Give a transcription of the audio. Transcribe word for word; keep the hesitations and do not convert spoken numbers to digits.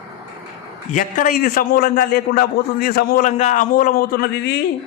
ఎక్కడ ఇది సమూలంగా లేకుండా పోతుంది, సమూలంగా అమూలమవుతున్నది ఇది.